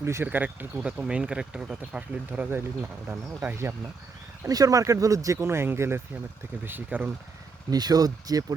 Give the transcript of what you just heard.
পুলিশের ক্যারেক্টারকে, ওটা তো মেইন ক্যারেক্টার, ওটাতে ফার্স্ট লিড ধরা যায়, লিড না, ওটা না, ওটা হিসাব না। নিশোর মার্কেট ভ্যালু যে কোনো অ্যাঙ্গেলে সিয়ামের থেকে বেশি, কারণ নিশো যে।